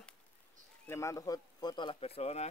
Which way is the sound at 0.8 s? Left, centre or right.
Left.